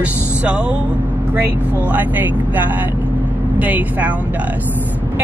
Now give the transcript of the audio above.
We're so grateful, I think, that they found us.